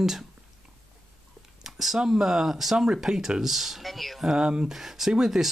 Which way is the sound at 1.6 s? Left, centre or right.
Centre.